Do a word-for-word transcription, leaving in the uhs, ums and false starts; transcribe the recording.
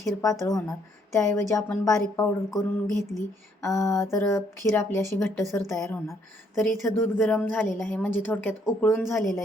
खीर पातळ होणार. त्याऐवजी आपण बारीक पावडर करून घेतली तर खीर आपली अशी घट्टसर तयार होणार. तर इथं दूध गरम झालेलं आहे, म्हणजे थोडक्यात उकळून झालेलं आहे.